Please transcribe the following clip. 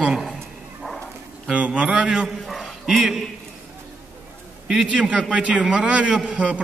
В Моравию. И перед тем, как пойти в Моравию,